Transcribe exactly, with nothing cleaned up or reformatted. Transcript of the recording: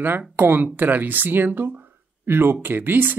Contradiciendo lo que dice.